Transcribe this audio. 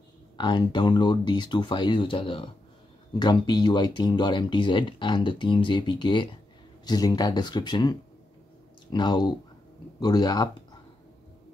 and download these two files, which are the grumpy UI theme.mtz and the themes APK, which is linked at description. Now go to the app.